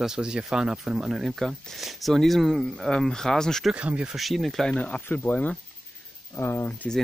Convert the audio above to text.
Das, was ich erfahren habe von einem anderen Imker. So, in diesem Rasenstück haben wir verschiedene kleine Apfelbäume. Die sehen